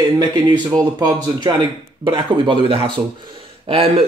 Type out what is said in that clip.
And making use of all the pods and trying to, but I couldn't be bothered with the hassle.